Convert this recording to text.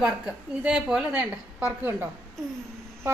Work ഇതേപോലെ വേണ്ട, work കണ്ടോ?